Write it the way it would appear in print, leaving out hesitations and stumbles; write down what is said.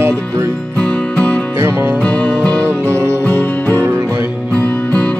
The creek, Emma loved Whirling.